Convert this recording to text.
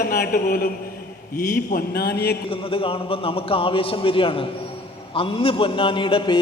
ആയിട്ട് പോലും ഈ പൊന്നാനിയെ ക്കുന്നത് കാണുമ്പോൾ നമുക്ക് ആവേശം വരികയാണ്. അന്ന് പൊന്നാനിയുടെ